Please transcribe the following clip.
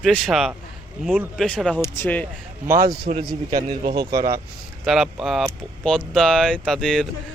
মূল পেশাটা হচ্ছে মাছ ধরে জীবিকা নির্বাহ করা। তারা পদ্মায় তাদের।